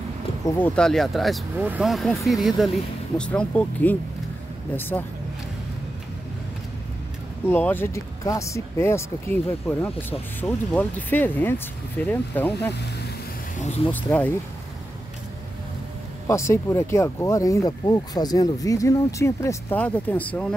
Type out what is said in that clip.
Vou voltar ali atrás, vou dar uma conferida ali, mostrar um pouquinho dessa loja de caça e pesca aqui em Ivaiporã, pessoal. Show de bola, diferente, diferentão, né? Vamos mostrar aí. Passei por aqui agora, ainda há pouco, fazendo vídeo e não tinha prestado atenção, né?